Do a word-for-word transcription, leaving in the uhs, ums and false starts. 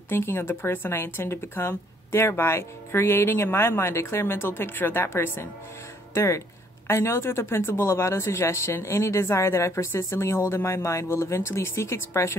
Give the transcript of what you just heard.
Thinking of the person I intend to become, thereby creating in my mind a clear mental picture of that person. Third, I know through the principle of autosuggestion, any desire that I persistently hold in my mind will eventually seek expression.